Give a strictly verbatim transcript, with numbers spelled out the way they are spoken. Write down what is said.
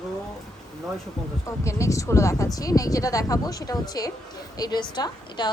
নয়শো পঞ্চাশ। ওকে, নেক্সট গুলো দেখাচ্ছি। নেক্সট যেটা দেখাবো সেটা হচ্ছে এই ড্রেসটা। এটা।